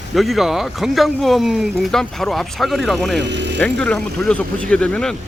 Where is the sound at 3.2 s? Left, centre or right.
Right.